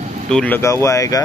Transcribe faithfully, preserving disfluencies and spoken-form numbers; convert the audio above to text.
Tool लगा हुआ आएगा।